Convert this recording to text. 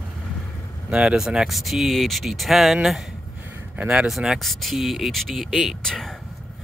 That is an XT HD10, and that is an XT HD8.